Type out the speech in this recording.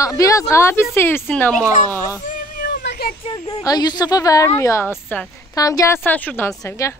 Biraz abi sevsin ama. Ay, Yusuf'a vermiyor Ahsen. Tamam gel sen şuradan sev gel.